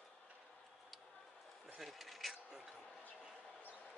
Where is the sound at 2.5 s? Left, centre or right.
Centre.